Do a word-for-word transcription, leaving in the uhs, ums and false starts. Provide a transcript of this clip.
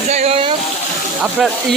যাই হোক, আপনার।